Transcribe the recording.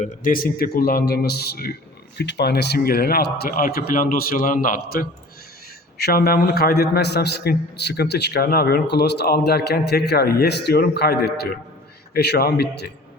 Desync'te kullandığımız kütüphane simgelerini attı. Arka plan dosyalarını da attı. Şu an ben bunu kaydetmezsem sıkıntı çıkar. Ne yapıyorum? Close all derken tekrar yes diyorum, kaydet diyorum. Ve şu an bitti.